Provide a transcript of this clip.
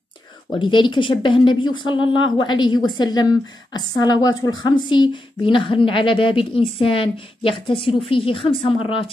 ولذلك شبه النبي صلى الله عليه وسلم الصلوات الخمس بنهر على باب الإنسان يغتسل فيه 5 مرات.